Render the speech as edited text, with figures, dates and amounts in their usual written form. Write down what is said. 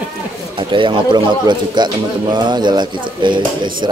Ada yang ngobrol-ngobrol juga teman-teman, ya lagi istirahat.